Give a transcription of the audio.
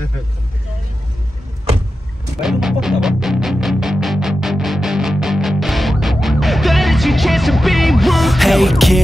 Then it's your chance to be ruthless. Hey kid.